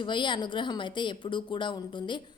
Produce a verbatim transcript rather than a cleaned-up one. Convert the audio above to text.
శివయ్య అనుగ్రహం అయితే ఎప్పుడూ కూడా ఉంటుంది.